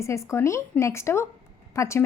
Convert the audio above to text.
వేసేసుకొని నెక్స్ట్ పచ్చిమిర్చి.